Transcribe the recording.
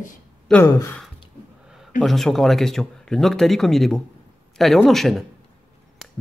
Oh, j'en suis encore à la question. Le Noctali comme il est beau. Allez, on enchaîne.